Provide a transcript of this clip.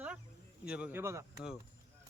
हे बघा. हे बघा. हो.